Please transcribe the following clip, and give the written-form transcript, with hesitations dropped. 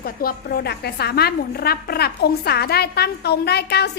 กว่าตัว Product แต่สามารถหมุนรับปรับองศาได้ตั้งตรงได้